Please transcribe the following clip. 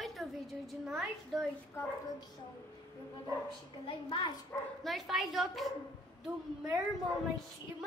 Do vídeo de nós dois com a produção e o Rodrigo Chica lá embaixo, nós faz outros do meu irmão lá em cima.